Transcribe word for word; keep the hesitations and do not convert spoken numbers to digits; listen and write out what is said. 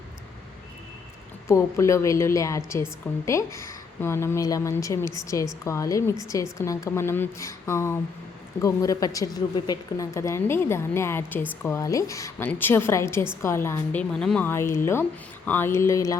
పోపులో వెల్లుల్లి యాడ్ చేసుకుంటే మనం ఇలా మంచిగా మిక్స్ చేసుకోవాలి. మిక్స్ చేసుకున్నాక మనం గోంగూర పచ్చడి రుబ్బి పెట్టుకున్నాం కదండి, దాన్ని యాడ్ చేసుకోవాలి. మంచిగా ఫ్రై చేసుకోవాలా అండి మనం ఆయిల్లో. ఆయిల్లో ఇలా.